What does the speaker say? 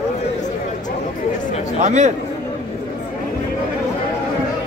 Амир.